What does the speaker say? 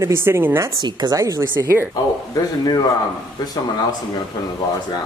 To be sitting in that seat, because I usually sit here. Oh, there's a new, there's someone else I'm going to put in the vlogs now.